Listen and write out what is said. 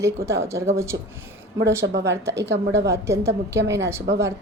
కూడా జరగవచ్చు. మూడవ శుభవార్త. ఇక మూడవ అత్యంత ముఖ్యమైన శుభవార్త.